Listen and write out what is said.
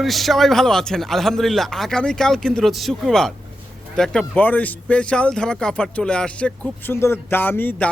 সবাই ভালো আছেন, আলহামদুলিল্লাহ। আগামীকাল কিন্তু রোজ শুক্রবার, তো একটা বড় স্পেশাল ধামাকা অফার চলে আসছে। খুব সুন্দর দামি।